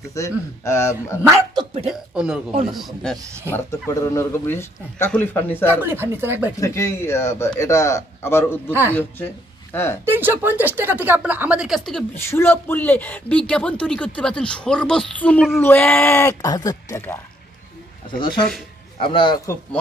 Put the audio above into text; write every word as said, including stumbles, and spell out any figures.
মারাত্মক পেটের অন্যরকম বিষ, মারাত্মক পেটের অন্যরকম বিষ। কাকলি ফার্নিচার, কাকলি ফার্নিচার একবার থেকেই এটা আবার উদ্বুদ্ধ হচ্ছে। হ্যাঁ, তিনশো পঞ্চাশ টাকা থেকে আপনারা আমাদের কাছ থেকে সুলভ মূল্যে বিজ্ঞাপন তৈরি করতে পারছেন, সর্বোচ্চ মূল্য এক হাজার টাকা। আচ্ছা দর্শক, আমরা খুব।